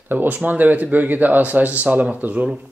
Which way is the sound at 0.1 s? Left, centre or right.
Right.